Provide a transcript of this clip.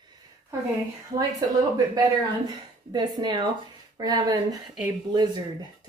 Okay, light's a little bit better on this now. We're having a blizzard.